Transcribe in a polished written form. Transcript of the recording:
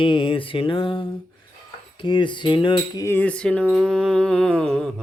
Krishna Krishna Krishna.